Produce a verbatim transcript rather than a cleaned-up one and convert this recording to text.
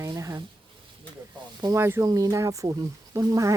นะคะ เพราะว่าช่วงนี้หน้าฝนต้นไม้